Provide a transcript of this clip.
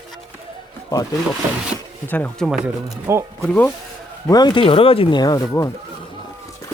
배터리가 없다니. 괜찮아요. 걱정 마세요, 여러분. 그리고 모양이 되게 여러 가지 있네요, 여러분.